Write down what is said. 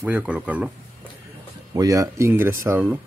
Voy a colocarlo, voy a ingresarlo.